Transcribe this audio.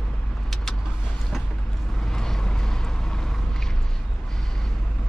(no speech)